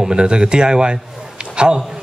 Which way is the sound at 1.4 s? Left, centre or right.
Right.